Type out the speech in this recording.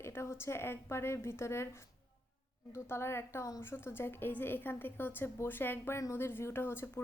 এটা হচ্ছে একবারে ভিতরের দোতলার একটা অংশ। তো যাক, এই যে এখান থেকে হচ্ছে বসে একবারে নদীর ভিউটা হচ্ছে পুরো।